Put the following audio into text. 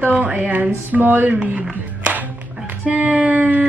Itong, ayan, SmallRig. Ayan.